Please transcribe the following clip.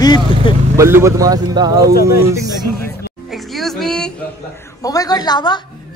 Ballu बदमाश in the house. Excuse me. Oh my God, Lava.